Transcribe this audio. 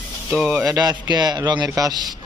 তো এটা আজকে রঙের কাজ।